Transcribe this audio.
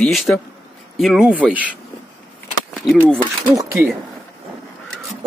Vista e luvas. E luvas. Por quê?